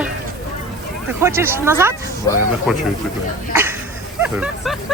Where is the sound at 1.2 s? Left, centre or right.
Centre.